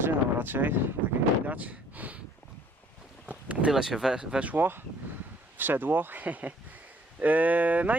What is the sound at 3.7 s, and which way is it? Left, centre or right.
Speech, centre.